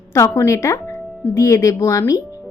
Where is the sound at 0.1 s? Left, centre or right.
Left.